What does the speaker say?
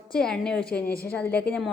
കുറച്ച് എണ്ണ ഒഴിച്ച് കഴിഞ്ഞ ശേഷം അതിലേക്ക് ഞാൻ